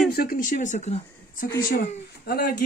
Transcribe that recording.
Sakın işeme sakın ha. Sakın işeme. Ana.